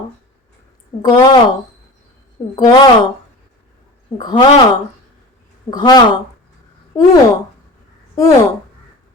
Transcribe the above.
গ, গ, ঘ, ঘ, ঙ, ঙ।